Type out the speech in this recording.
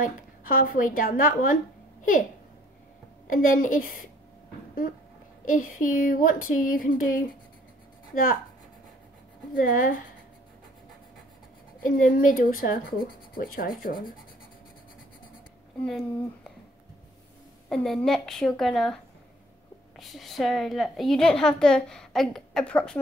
Like halfway down that one here. And then if you want to, you can do that there in the middle circle, which I've drawn. And then next you're gonna, so you don't have to approximate.